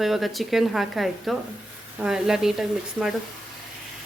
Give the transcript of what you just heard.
ಇವಾಗ ಚಿಕನ್ ಹಾಕಾಯಿತು. ಎಲ್ಲ ನೀಟಾಗಿ ಮಿಕ್ಸ್ ಮಾಡು.